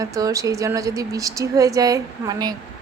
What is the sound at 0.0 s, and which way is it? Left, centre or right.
A woman's voice, centre.